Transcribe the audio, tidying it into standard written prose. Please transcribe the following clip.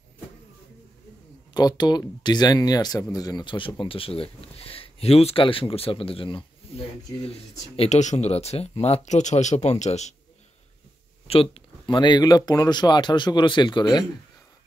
কত ডিজাইন নিয়ে আসছে আপনাদের জন্য 650-এ। দেখেন হিউজ কালেকশন করছে আপনাদের জন্য। দেখেন কি জিনিস দিচ্ছি। এটাও সুন্দর আছে, মাত্র 650। মানে এগুলো 1500 1800 করে সেল করে।